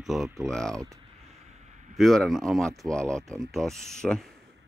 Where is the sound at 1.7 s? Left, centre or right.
Right.